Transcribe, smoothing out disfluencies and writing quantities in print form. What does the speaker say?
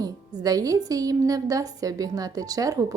Здається, їм не вдасться обігнати чергу.